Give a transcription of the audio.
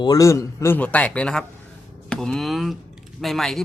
ลื่นลื่นหัวแตกเลยนะครับ ผม ใหม่ๆที่